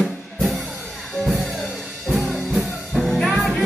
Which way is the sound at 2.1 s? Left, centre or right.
Centre.